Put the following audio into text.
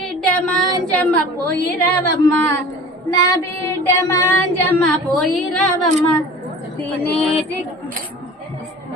బిడ్డ మాంజమ్మ పోయి రావమ్మ, నా బిడ్డ మాంజమ్మ పోయి రావమ్మ, తినేటి.